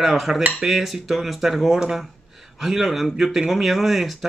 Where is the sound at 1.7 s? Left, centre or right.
Centre.